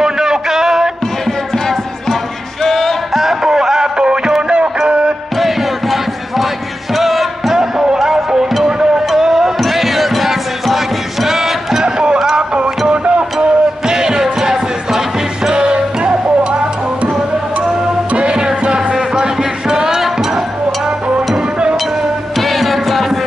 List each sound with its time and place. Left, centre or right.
0.0 s a sound: centre
2.6 s music: centre
3.2 s music: centre; by 5.1 s right
5.4 s a sound: centre
7.0 s music: centre
7.9 s music: centre
11.8 s music: right
18.1 s music: right
22.4 s music: centre